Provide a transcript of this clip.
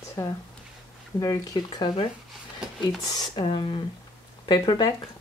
It's a very cute cover. It's paperback.